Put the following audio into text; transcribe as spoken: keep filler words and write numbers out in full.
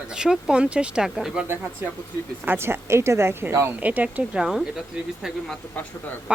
পাঁচশো পঞ্চাশ টাকা। এবার দেখাচ্ছি আপু থ্রি পিস। আচ্ছা, এটা দেখেন, Gown। এটা একটা গ্রাউন্ড। এটা থ্রি পিস থাকবে মাত্র পাঁচশো টাকা করে।